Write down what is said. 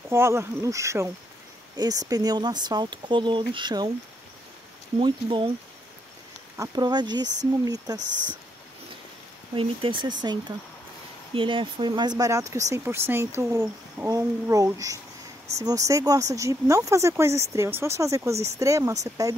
Cola no chão. Esse pneu no asfalto colou no chão. Muito bom. Aprovadíssimo, Mitas. O MT-60. E ele foi mais barato que o 100% on-road. Se você gosta de não fazer coisa extrema, se fosse fazer coisa extrema, você pega